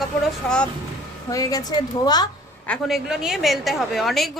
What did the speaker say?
কাপড়ও সব হয়ে গেছে ধোয়া, এখন এগুলো নিয়ে মেলতে হবে। অনেক।